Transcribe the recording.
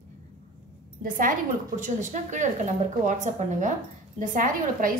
இந்த சாரீ உங்களுக்கு பிடிச்சிருந்துச்சுன்னா கீழே இருக்க நம்பருக்கு வாட்ஸ்அப் பண்ணுங்கள். இந்த சாரியோட ப்ரைஸ்.